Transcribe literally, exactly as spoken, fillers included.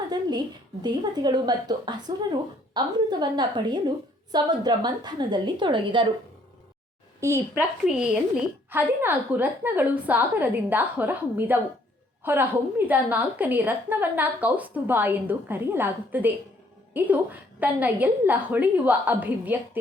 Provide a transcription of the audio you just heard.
ದಲ್ಲಿ ದೇವತೆಗಳು ಮತ್ತು ಅಸುರರು ಅಮೃತವನ್ನು ಪಡೆಯಲು ಸಮುದ್ರ ಮಂಥನದಲ್ಲಿ ತೊಡಗಿದರು. ಈ ಪ್ರಕ್ರಿಯೆಯಲ್ಲಿ ಹದಿನಾಲ್ಕು ರತ್ನಗಳು ಸಾಗರದಿಂದ ಹೊರಹೊಮ್ಮಿದವು. ಹೊರಹೊಮ್ಮಿದ ನಾಲ್ಕನೇ ರತ್ನವನ್ನ ಕೌಸ್ತುಭ ಎಂದು ಕರೆಯಲಾಗುತ್ತದೆ. ಇದು ತನ್ನ ಎಲ್ಲ ಹೊಳೆಯುವ ಅಭಿವ್ಯಕ್ತಿ.